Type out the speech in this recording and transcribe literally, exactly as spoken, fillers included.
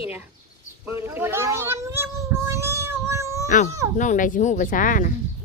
เนี่ย เบิร์นขึ้นแล้ว เอ้าน้องได้สิฮู้ภาษานะ